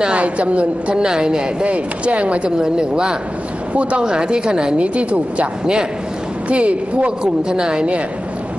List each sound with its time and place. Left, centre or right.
0.1 s a woman's voice: right
1.0 s a woman's voice: centre
1.7 s a woman's voice: right
2.6 s a woman's voice: centre
4.8 s a woman's voice: right
6.5 s a woman's voice: right
7.4 s a woman's voice: centre